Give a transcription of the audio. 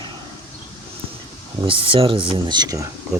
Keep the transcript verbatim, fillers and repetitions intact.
Ось ця резиночка.